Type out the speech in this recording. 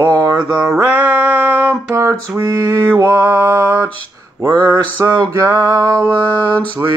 O'er the ramparts we watched were so gallantly.